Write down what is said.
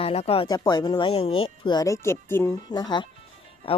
แล้วก็จะปล่อยมันไว้อย่างนี้เผื่อได้เก็บกินนะคะ เอา